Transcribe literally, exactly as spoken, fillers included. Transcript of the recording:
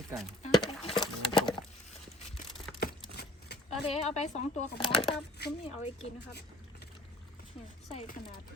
ไก่ เอาเดี๋ยวเอาไปสองตัวกับหมอครับผมนี่เอาไปกินนะครับ เนี่ยใส่ขนาด